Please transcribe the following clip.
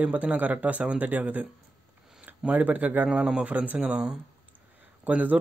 பார்த்தீங்கன்னா கரெக்டாக 7:30 ஆகுது. முன்னாடி போய்ட்டு இருக்காங்களா நம்ம ஃப்ரெண்ட்ஸுங்க தான். கொஞ்சம் தூரம்.